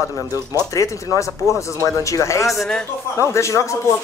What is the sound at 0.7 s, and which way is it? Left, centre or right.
Speech, left.